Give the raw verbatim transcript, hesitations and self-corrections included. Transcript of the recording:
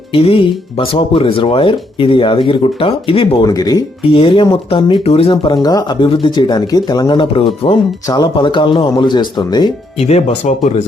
ఇది బస్వాపూర్ రిజర్వాయర్, ఇది యాదగిరిగుట్ట, ఇది భువనగిరి. ఈ ఏరియా మొత్తాన్ని టూరిజం పరంగా అభివృద్ధి చేయడానికి తెలంగాణ ప్రభుత్వం చాలా పథకాలను అమలు చేస్తుంది. ఇదే బస్వాపూర్.